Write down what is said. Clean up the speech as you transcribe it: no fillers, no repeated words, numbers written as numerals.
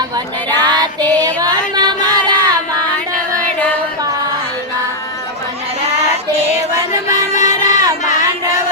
વનરાતે વનમાં મારા માંડવડો પાયવા, વનરાતે વનમાં મારા માંડવ.